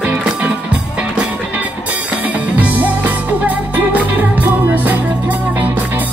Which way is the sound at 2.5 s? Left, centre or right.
Centre.